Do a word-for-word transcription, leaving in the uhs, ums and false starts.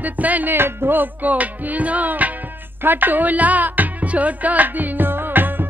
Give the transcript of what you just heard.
तने धोखो कीनो, खटोला छोटो दीनो।